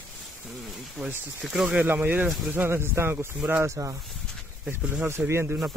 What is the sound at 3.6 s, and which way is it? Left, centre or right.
Speech, right.